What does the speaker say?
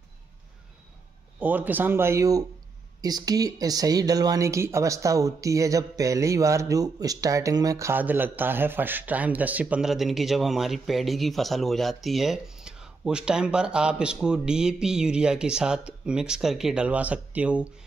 और किसान भाइयों, इसकी सही डलवाने की अवस्था होती है जब पहली बार जो स्टार्टिंग में खाद लगता है, फर्स्ट टाइम 10 से 15 दिन की जब हमारी पैडी की फसल हो जाती है, उस टाइम पर आप इसको DAP urea के साथ मिक्स करके डलवा सकते हो।